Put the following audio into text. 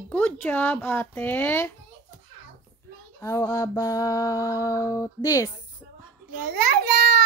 Good job, ate. How about this? Yellow.